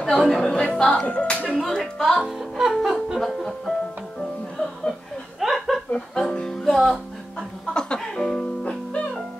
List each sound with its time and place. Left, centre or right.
0.0 s speech: centre
0.5 s speech: centre
1.6 s speech: centre
2.2 s music: centre
2.7 s music: centre
3.2 s speech: centre
4.2 s music: centre
5.4 s a sound: centre
5.9 s music: centre
7.7 s music: centre